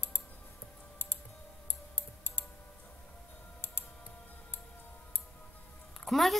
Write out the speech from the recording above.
Com'è che